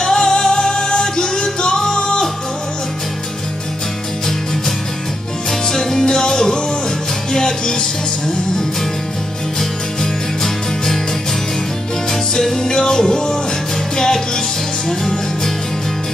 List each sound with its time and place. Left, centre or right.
0.0 s music: left
5.5 s music: centre
12.1 s music: centre